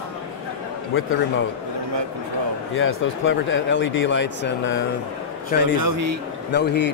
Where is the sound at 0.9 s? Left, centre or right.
Left.